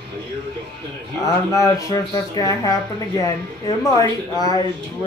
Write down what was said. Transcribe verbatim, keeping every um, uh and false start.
I'm not sure if that's gonna happen again. It might. I.